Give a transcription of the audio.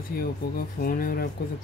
ये ओप्पो का फ़ोन है और आपको।